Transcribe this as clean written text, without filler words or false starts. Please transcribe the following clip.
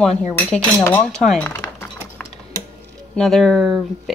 On here, we're taking a long time. Another